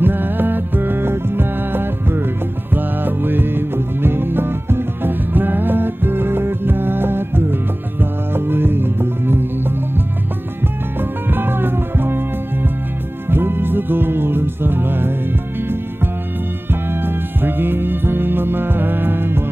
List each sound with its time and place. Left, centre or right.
0.0 s music: right
13.3 s music: right
16.9 s music: right